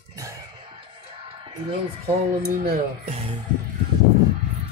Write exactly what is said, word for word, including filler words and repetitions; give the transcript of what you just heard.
Who the hell's calling me now?